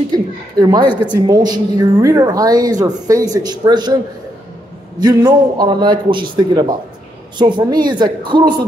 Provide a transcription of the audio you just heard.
Ermias gets emotion. You read her eyes, her face expression, you know automatically what she's thinking about. So for me, it's like kudos to